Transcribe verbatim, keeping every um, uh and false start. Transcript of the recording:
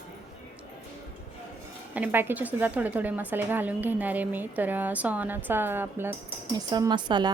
आणि बाकीचे सुद्धा थोडे थोडे मसाले घालून घेणार आहे मी. तर सोनाचा आपला मिसळ मसाला.